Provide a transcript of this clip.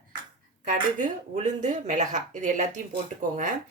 கடுகு, உளுந்து, மிளகாய் இது எல்லாத்தையும் போட்டுக்கோங்க.